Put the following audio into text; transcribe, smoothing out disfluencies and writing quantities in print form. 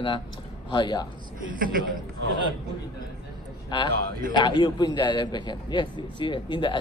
Oh yeah. Crazy one. Ah, you put in the exam question. Yes, serious. In the